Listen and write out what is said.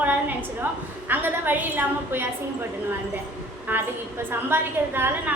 கூடாதுன்னு நினச்சினோ அங்கே தான் வழி இல்லாமல் போய் அசிங்கப்பட்டுன்னு வந்தேன். அதுக்கு இப்போ சம்பாதிக்கிறதால நான்.